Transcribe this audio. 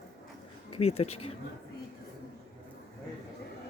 Квіточки.